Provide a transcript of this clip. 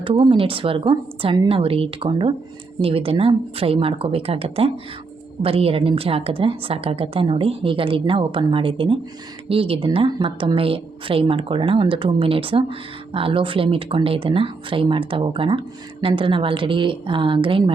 2 ಮಿನಿಟ್ಸ್ವರೆಗೂ ಸಣ್ಣ ಉರಿ ಇಟ್ಕೊಂಡು ನೀವು ಇದನ್ನು ಫ್ರೈ ಮಾಡ್ಕೋಬೇಕಾಗತ್ತೆ. ಬರೀ 2 ನಿಮಿಷ ಹಾಕಿದ್ರೆ ಸಾಕಾಗತ್ತೆ. ನೋಡಿ, ಈಗ ಲಿಡ್ನ ಓಪನ್ ಮಾಡಿದ್ದೀನಿ. ಈಗ ಇದನ್ನು ಮತ್ತೊಮ್ಮೆ ಫ್ರೈ ಮಾಡ್ಕೊಳ್ಳೋಣ. ಒಂದು 2 minutes low flame ಇಟ್ಕೊಂಡೆ ಇದನ್ನು ಫ್ರೈ ಮಾಡ್ತಾ ಹೋಗೋಣ. ನಂತರ ನಾವು ಆಲ್ರೆಡಿ ಗ್ರೈಂಡ್.